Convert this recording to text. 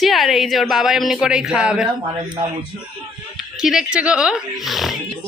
আর এই যে ওর বাবা এমনি করেই খাওয়াবে। কি দেখছে গো ও?